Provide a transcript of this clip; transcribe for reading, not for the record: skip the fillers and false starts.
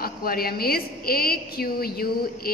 Aquarium is AQUARIUM.